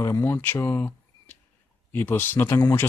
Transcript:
Mucho y pues no tengo muchos.